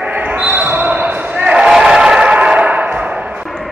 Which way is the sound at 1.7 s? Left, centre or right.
Centre.